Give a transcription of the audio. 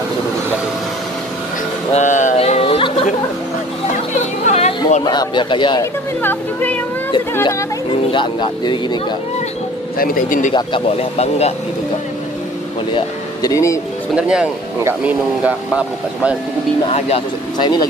Nah, mohon maaf ya Kak ya. Kita minta maaf juga ya Mas. Enggak. Jadi gini Kak. Saya minta izin di kakak boleh apa enggak gitu Kak? Boleh ya. Jadi ini sebenarnya enggak minum, enggak mabuk Kak. Cuma cukup Bima aja. Saya ini lagi.